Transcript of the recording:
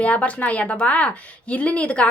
బేబర్స్ నా ఎదవా, ఇల్లు నీది.